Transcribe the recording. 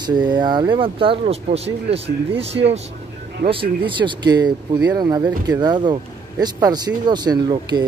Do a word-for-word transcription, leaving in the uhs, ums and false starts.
A levantar los posibles indicios, los indicios que pudieran haber quedado esparcidos en lo que